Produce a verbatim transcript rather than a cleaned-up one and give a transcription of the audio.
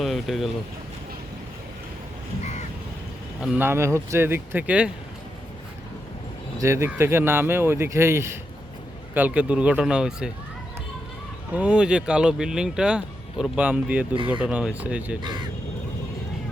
উঠে গেল। আর নামে হচ্ছে এদিক থেকে, যেদিক থেকে নামে ওই দিকেই কালকে দুর্ঘটনা হয়েছে। ওই যে কালো বিল্ডিংটা, ওর বাম দিয়ে দুর্ঘটনা হয়েছে, এই যে এটা।